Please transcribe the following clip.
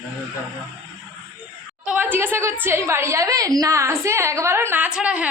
তোমার জিজ্ঞাসা করছি আমি বাড়ি যাবে না, সে একবারও না ছাড়া হ্যাঁ।